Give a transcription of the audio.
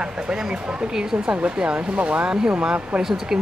แต่ก็ยังมีคนเมื่อกี้ฉันสั่งก๋วยเตี๋ยวฉันบอกว่าหิวมากวันนี้ฉันจะกิน